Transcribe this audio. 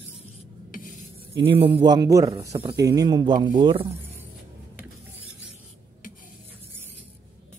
Ini membuang bur, seperti ini membuang bur.